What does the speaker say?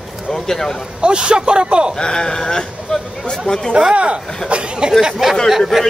Ok, nyama. O shɔkɔrɔkɔ. Usmanto. Ah.